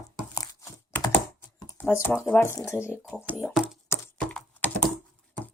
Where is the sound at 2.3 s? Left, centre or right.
Left.